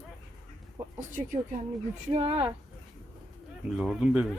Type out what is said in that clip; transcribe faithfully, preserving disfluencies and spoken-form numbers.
Bak nasıl çekiyor kendini, güçlü ha. Lordun bebeği.